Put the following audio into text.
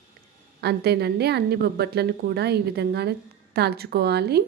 అంతేనండి, అన్ని బొబ్బట్లను కూడా ఈ విధంగానే తాల్చుకోవాలి.